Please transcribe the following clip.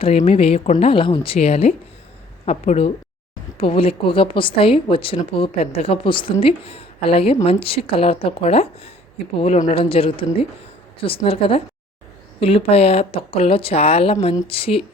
ఏమీ వేయకుండా అలా ఉంచేయాలి. అప్పుడు పువ్వులు ఎక్కువగా పూస్తాయి, వచ్చిన పువ్వు పెద్దగా పూస్తుంది. అలాగే మంచి కలర్తో కూడా ఈ పువ్వులు ఉండడం జరుగుతుంది. చూస్తున్నారు కదా, ఉల్లిపాయ తొక్కల్లో చాలా మంచి.